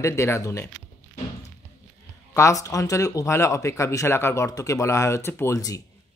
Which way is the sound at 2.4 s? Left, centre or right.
Left.